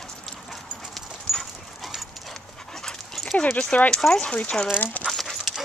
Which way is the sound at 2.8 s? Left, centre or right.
Centre.